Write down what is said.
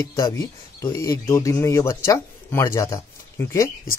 दिखता भी तो 1-2 दिन में ये बच्चा मर जाता, क्योंकि इसका।